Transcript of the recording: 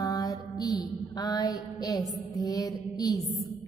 Is, there is.